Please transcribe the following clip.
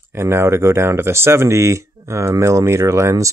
And now to go down to the 70 millimeter lens.